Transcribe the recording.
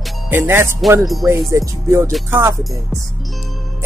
And that's one of the ways that you build your confidence.